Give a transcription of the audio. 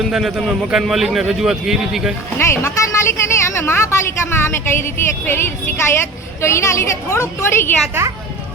તમે મકાન માલિકને રજૂઆત કરી હતી કઈ? નહીં, મકાન માલિકને નહીં, અમે મહાપાલિકામાં અમે કઈ રીતે એક ફેરી શિકાયત, તો એના લીધે થોડુંક તોડી ગયા હતા.